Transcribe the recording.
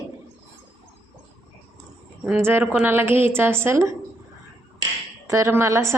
जर कोणाला घ्यायचं असेल तर मला.